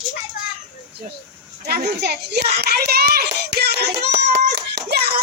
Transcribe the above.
Raju.